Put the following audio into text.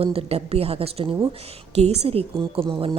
ಒಂದು ಡಬ್ಬಿ ಆಗಷ್ಟು ನೀವು ಕೇಸರಿ ಕುಂಕುಮವನ್ನು.